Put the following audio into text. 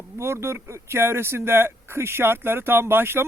Burdur çevresinde kış şartları tam başlamadı.